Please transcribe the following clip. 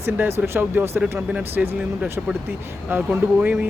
സുരക്ഷാ ഉദ്യോഗസ്ഥർ ട്രംപിനെ സ്റ്റേജിൽ നിന്നും രക്ഷപ്പെടുത്തി കൊണ്ടുപോവുകയും ഈ